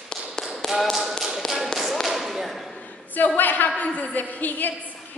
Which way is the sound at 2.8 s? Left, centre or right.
Left.